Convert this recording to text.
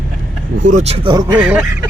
ఊరు వచ్చేంత వరకు.